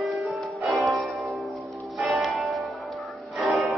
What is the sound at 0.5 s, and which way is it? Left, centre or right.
Music, right.